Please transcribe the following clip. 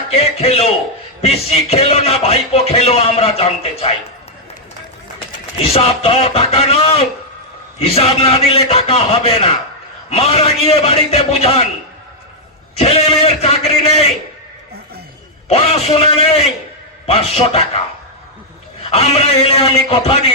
কে খেলো, পিসি খেলো না ভাইপো খেলো, আমরা জানতে চাই। হিসাব দাও, টাকা নাও, হিসাব না দিলে টাকা হবে না। মারা গিয়ে বাড়িতে বুঝান, ছেলে মেয়ের চাকরি নেই, পড়াশোনা নেই, 500 টাকা। আমরা এলে আমি কথা দিয়ে।